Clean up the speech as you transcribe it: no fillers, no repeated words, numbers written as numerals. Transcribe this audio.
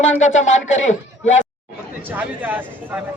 क्रमांकाचा मानकरी या. चावी द्या.